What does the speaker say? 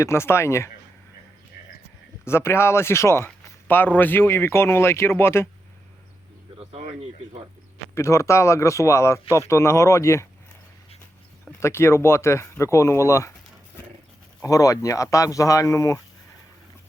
На стайні. Запрягалась і що? Пару разів і виконувала які роботи? Грасовані і підгорки. Підгортала, грасувала. Тобто на городі такі роботи виконувала городні. А так в загальному.